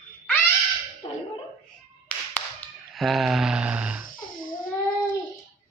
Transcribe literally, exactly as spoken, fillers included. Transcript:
હા.